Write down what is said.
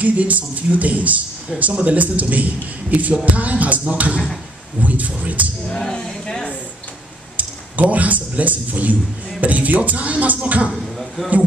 Give him some few things. Somebody listen to me. If your time has not come, wait for it. God has a blessing for you. But if your time has not come, you